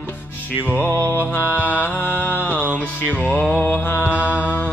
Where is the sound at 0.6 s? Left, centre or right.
Left.